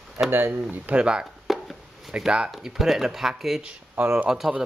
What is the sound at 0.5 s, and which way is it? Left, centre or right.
Speech, right.